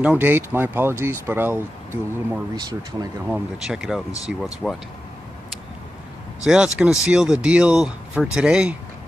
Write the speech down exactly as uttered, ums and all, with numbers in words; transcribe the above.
No date, my apologies, but I'll do a little more research when I get home to check it out and see what's what. So yeah, that's gonna seal the deal for today.